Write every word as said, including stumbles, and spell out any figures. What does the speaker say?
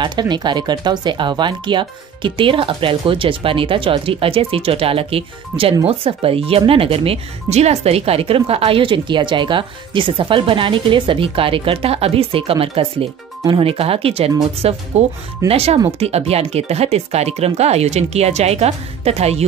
लाठर ने कार्यकर्ताओं से आह्वान किया कि तेरह अप्रैल को जजपा नेता चौधरी अजय सिंह चौटाला के जन्मोत्सव पर यमुनानगर में जिला स्तरीय कार्यक्रम का आयोजन किया जाएगा, जिसे सफल बनाने के लिए सभी कार्यकर्ता अभी से कमर कस ले। उन्होंने कहा कि जन्मोत्सव को नशा मुक्ति अभियान के तहत इस कार्यक्रम का आयोजन किया जाएगा तथा।